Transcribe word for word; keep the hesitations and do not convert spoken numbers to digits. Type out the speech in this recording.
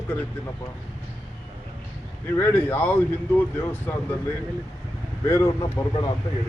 ಕರಿತೀನಪ್ಪ. ನೀವು ಹೇಳಿ, ಯಾವ ಹಿಂದೂ ದೇವಸ್ಥಾನದಲ್ಲಿ ಬೇರೆಯವ್ರನ್ನ ಬರಬೇಡ ಅಂತ ಹೇಳಿ.